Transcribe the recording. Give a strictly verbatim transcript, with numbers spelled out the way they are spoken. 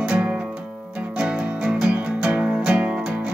(no speech)